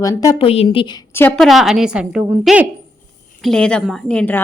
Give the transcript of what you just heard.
అంతా పోయింది, చెప్పరా అనేసి అంటూ ఉంటే, లేదమ్మా నేను.